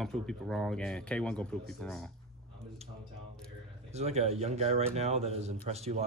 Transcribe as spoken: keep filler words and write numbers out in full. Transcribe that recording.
Prove people wrong, and K one gonna prove people wrong. Um, there's a ton of talent there, and I think Is there like a young guy right now that has impressed you a lot?